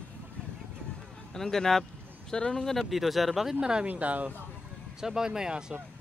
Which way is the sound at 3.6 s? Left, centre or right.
Centre.